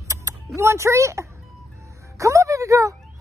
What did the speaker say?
You want a treat? Come on, baby girl.